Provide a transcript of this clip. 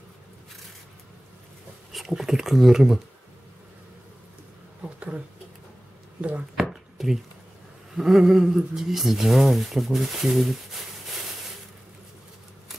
Сколько тут кг рыба? 1,5. 2. 3. 10. Да, я тебе говорю, 3 выйдет.